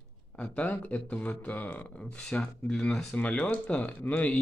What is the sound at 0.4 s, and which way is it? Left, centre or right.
Speech, centre.